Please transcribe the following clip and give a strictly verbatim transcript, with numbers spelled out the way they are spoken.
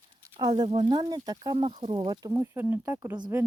Але вона не така махрова, тому що не так розвинена.